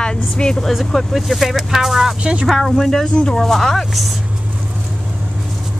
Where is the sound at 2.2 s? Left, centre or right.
Right.